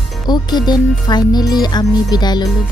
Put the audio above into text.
Okay, then finally আমি বিদায় ল'লোঁ।